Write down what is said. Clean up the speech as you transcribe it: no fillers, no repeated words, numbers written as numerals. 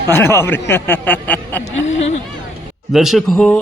अरे बापरे. दर्शक हो.